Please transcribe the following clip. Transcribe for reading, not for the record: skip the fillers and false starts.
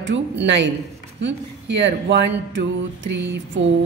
To 9. Here 1, 2, 3, 4.